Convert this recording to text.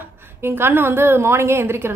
என் கண்ணு வந்து மார்னிங்கே எந்திரிக்கிற.